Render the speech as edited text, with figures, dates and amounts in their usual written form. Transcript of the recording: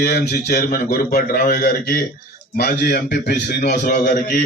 AMC chairman Gorrepati Ramayya గారికి, మాజీ MPP Srinivasarao గారికి.